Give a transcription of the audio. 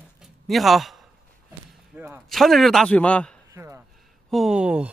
你好。你好。常在这打水吗？是啊。哦。